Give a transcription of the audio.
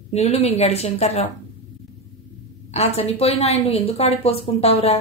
నీళ్లు మింగాడు శంకర్రావు. ఆ చనిపోయిన ఆయన్ను ఎందుకు ఆడిపోసుకుంటావురా?